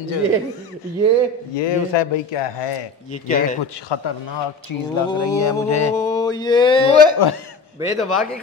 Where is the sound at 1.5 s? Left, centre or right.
Left.